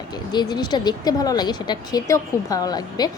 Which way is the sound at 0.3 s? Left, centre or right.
Centre.